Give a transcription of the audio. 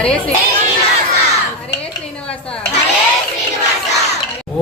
Hare Srinivasa.